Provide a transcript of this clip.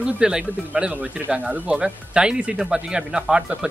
27 ஐட்டத்துக்கு மேலே இவங்க வச்சிருக்காங்க. அது போக சைனீஸ் ஐட்டம் பார்த்தீங்க அப்படின்னா ஹாட் பெப்பர்.